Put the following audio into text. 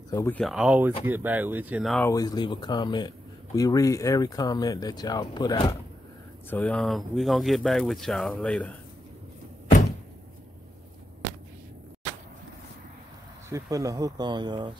So we can always get back with you and always leave a comment. We read every comment that y'all put out. So we gonna get back with y'all later. She putting a hook on, y'all.